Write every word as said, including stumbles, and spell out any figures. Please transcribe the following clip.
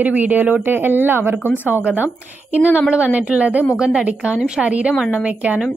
ഒരു വീഡിയോയിലോട്ട് എല്ലാവർക്കും സ്വാഗതം. ഇന്ന് നമ്മൾ വന്നിട്ടുള്ളത് മുഖം തടിക്കാനും ശരീരം വണ്ണം വെക്കാനും.